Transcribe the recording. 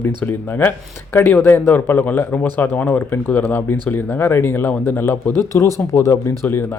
அப்படின்னு சொல்லியிருந்தாங்க. கடி உதய எந்த ஒரு பழக்கம் இல்லை, ரொம்ப சாதமான ஒரு பெண் குதிரை தான் அப்படின்னு சொல்லியிருந்தாங்க. ரைடிங் எல்லாம் வந்து நல்லா போகுது, துருசும் போகுது அப்படின்னு சொல்லியிருந்தாங்க.